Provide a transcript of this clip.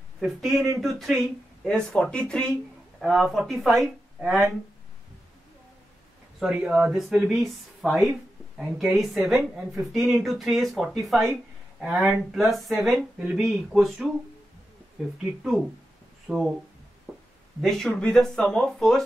15 into 3 is 43, 45, and sorry, this will be 5 and carry 7, and 15 into 3 is 45, and plus 7 will be equals to 52. So this should be the sum of first.